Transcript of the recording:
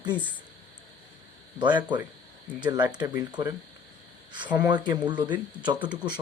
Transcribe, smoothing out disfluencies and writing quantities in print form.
Please দয়া করে নিজের লাইফটা বিল্ড করেন, সময়কে মূল্য দিন, যতটুকু।